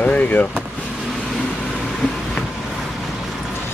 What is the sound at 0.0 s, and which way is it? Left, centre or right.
Vehicle, left.